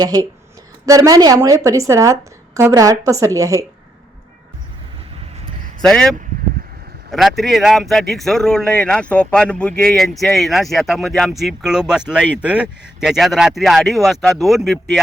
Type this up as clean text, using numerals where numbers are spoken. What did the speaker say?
आहे. दरम्यान यामुळे परिसरात घबराट पसरली आहे. साहेब, रात्री ना आमचा डिक्सर रोडला आहे ना, सोपान बुगे यांच्या आहे ना शेतामध्ये आमची कळप बसला इथं. त्याच्यात रात्री 2:30 वाजता दोन बिबटी.